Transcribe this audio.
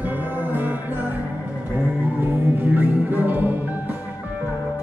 And you go.